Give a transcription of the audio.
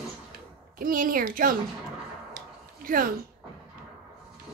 Get me in here. Jump. Jump.